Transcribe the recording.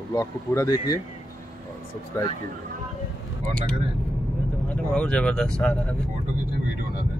Blog को पूरा देखिए और सब्सक्राइब कीजिए। और ना करें तुम्हारे बहुत ज़बरदस्त आ रहा है। फोटो खींचे, वीडियो ना।